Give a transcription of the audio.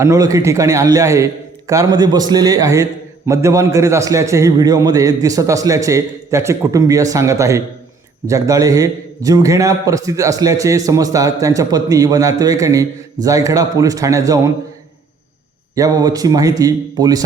अनोळखी ठिकाणी आणले आहे. कारमध्ये बसलेले आहेत, मद्यपान करीत असल्याचेही व्हिडिओमध्ये दिसत असल्याचे त्याचे कुटुंबीय सांगत आहे. जगदाळे हे जीवघेण्या परिस्थितीत असल्याचे समजताच त्यांच्या पत्नी व नातेवाईकांनी जायखेडा पोलीस ठाण्यात जाऊन याबाबतची माहिती पोलिसांना.